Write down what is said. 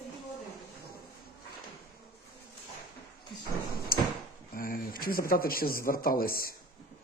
Сергій Володимирович. Хотів запитати, чи звертались